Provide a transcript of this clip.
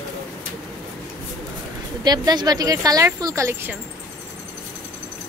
দেবদাস বাটিকের colourful collection.